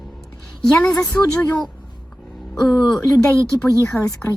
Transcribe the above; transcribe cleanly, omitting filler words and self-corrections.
Я не засуджую людей, які поїхали з країни.